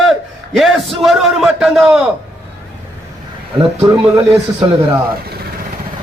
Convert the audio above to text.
இயேசு ஒருவர் மட்டும்தான். ஆனா திரும்புங்கள், இயேசு சொல்லுகிறார்.